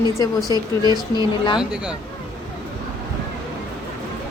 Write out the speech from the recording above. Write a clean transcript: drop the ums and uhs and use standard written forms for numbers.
নিচে বসে একটু রেস্ট নিয়ে নিলাম।